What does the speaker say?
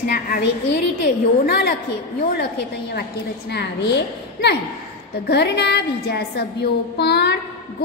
આવે એ રીતે યો ન લખે, યો લખે તો અહીંયા વાક્ય રચના આવે નહીં. તો ઘરના બીજા સભ્યો પણ.